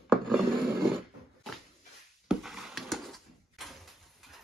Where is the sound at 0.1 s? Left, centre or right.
Centre.